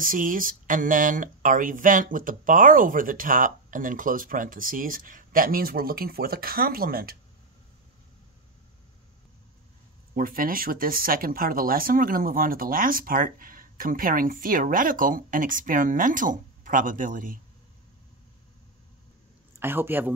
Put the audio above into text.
And then our event with the bar over the top, and then close parentheses. That means we're looking for the complement. We're finished with this second part of the lesson. We're going to move on to the last part, comparing theoretical and experimental probability. I hope you have a